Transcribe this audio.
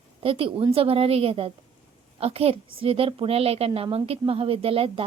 तर ती उंच भरारी घेतात. अखेर श्रीधर पुण्याला एका नामांकित महाविद्यालयात.